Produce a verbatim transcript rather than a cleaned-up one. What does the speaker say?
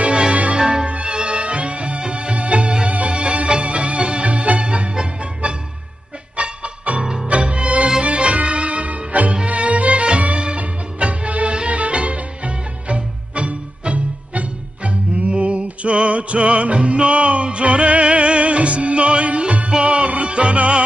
Muchacha, no llores, no importa nada.